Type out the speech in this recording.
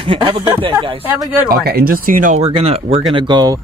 Have a good day, guys. Have a good one. Okay, and just so you know, we're gonna go.